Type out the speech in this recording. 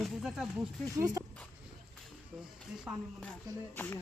বোঝাটা বুঝতেছি। তো এই পানি মনে আসলে।